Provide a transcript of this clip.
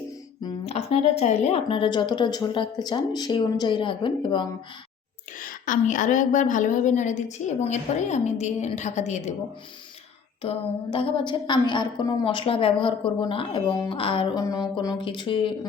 আপনারা চাইলে আপনারা যতটা ঝোল রাখতে চান সেই অনুযায়ী রাখবেন। এবং আমি আরও একবার ভালোভাবে নেড়ে দিচ্ছি এবং এরপরেই আমি দিয়ে ঢাকা দিয়ে দেব। তো দেখা পাচ্ছেন আমি আর কোনো মশলা ব্যবহার করব না এবং আর অন্য কোনো কিছুই।